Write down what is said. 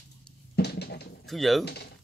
Thứ dữ.